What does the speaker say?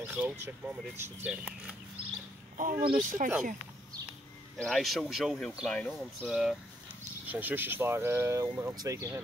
Groot, zeg maar, maar dit is de term. Oh, wat een schatje. En hij is sowieso heel klein hoor, want zijn zusjes waren onderhand twee keer hem.